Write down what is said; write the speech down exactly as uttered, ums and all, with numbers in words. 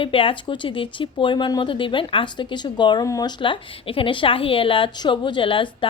পেঁয়াজ কুচি দিচ্ছি, পরিমাণ মতো দিবেন। আস্ত কিছু গরম মশলা, এখানে শাহি এলাচ, সবুজ এলাচ।